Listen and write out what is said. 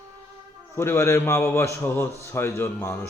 পরিবারের মা বাবা সহ 6 জন মানুষ।